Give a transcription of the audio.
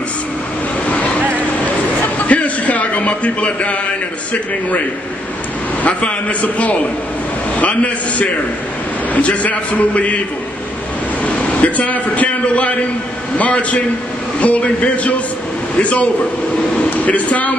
Here in Chicago, my people are dying at a sickening rate. I find this appalling, unnecessary, and just absolutely evil. The time for candlelighting, marching, holding vigils is over. It is time.